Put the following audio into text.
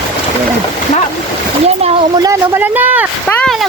Ma, yan na, umulan, umulan na. Pa,